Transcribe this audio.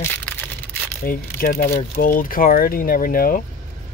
Maybe get another gold card, you never know.